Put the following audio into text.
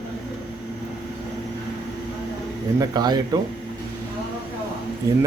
எண்ணெய் காயட்டும். எண்ணெய்.